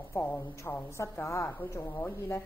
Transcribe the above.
防床蝨㗎，佢仲可以咧。